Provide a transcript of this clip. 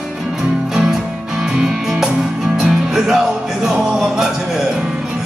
Лежал и думал на тебе.